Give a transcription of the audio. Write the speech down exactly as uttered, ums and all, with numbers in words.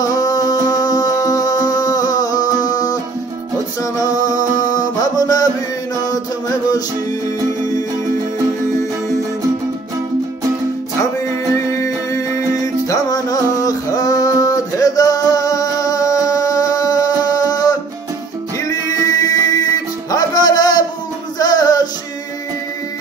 ოცანა მაბნებინა თმებოში წამით დამანახა დედა დილით აგარებულ მზეში.